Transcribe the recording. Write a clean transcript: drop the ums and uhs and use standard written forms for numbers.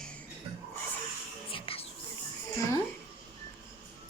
М?